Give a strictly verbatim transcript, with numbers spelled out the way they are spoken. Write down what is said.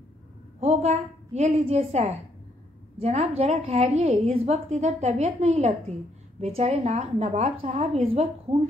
होगा, ये लीजिए सह। जनाब जरा ठहरिए, इस वक्त इधर तबीयत नहीं लगती। बेचारे ना नवाब साहब इस वक्त खून।